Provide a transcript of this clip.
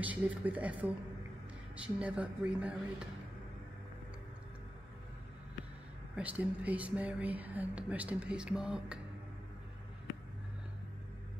She lived with Ethel. She never remarried. Rest in peace, Mary, and rest in peace, Mark.